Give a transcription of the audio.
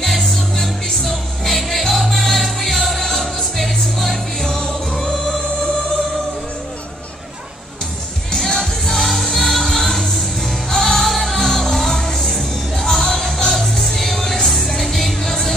Mes of een pistool. En kijk ook maar uit voor Joden, ook al spelen ze mooi viool. En dat is allemaal angst, allemaal angst. De allergrootste schreeuwers zijn dikwijls.